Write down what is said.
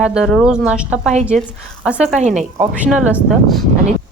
दररोज नाश्ता पाहिजेच असं काही नाही, ऑप्शनल असतं. आणि